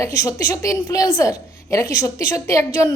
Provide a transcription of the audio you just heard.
এরা কি সত্যি সত্যি ইনফ্লুয়েন্সার? এরা কি সত্যি সত্যি একজন?